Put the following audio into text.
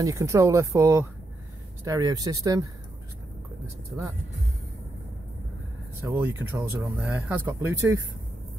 And your controller for stereo system. Just have a quick listen to that. So all your controls are on there. Has got Bluetooth.